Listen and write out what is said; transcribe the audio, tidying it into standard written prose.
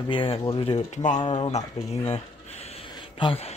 Be able to do it tomorrow, not being a not.